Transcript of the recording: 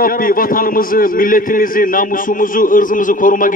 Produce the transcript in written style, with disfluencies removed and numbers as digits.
Rabbi vatanımızı, milletimizi, namusumuzu, ırzımızı korumak.